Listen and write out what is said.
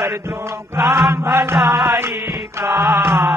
दूं काम भलाई का।